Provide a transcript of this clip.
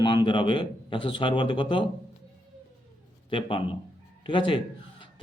মান দাঁড়াবে 106-এর অর্ধেক কত? 53, ঠিক আছে।